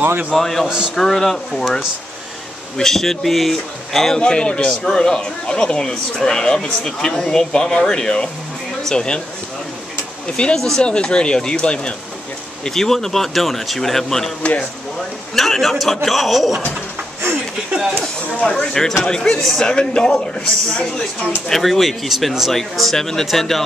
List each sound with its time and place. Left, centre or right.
0.3 s speech: centre
0.7 s a man's voice: centre
0.9 s speech: centre
2.8 s speech: centre
4.2 s speech: centre
10.3 s speech: centre
12.6 s speech: centre
15.3 s speech: centre
18.3 s speech: left
18.7 s speech: centre
22.5 s speech: centre